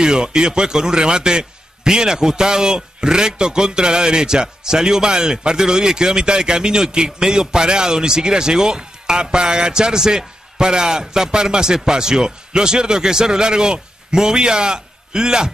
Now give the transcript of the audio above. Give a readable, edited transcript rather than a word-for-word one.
Y después con un remate bien ajustado, recto contra la derecha. Salió mal, Martín Rodríguez quedó a mitad de camino y que medio parado, ni siquiera llegó a agacharse para tapar más espacio. Lo cierto es que Cerro Largo movía las